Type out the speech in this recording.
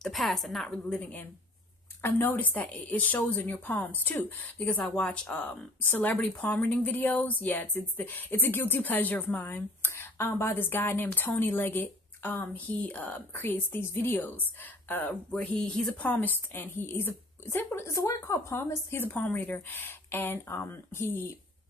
The past and not really living in. I've noticed that it shows in your palms too, because I watch celebrity palm reading videos. Yeah, it's a guilty pleasure of mine, by this guy named Tony Leggett. He creates these videos where he's a palmist, and is the word called palmist? He's a palm reader, and he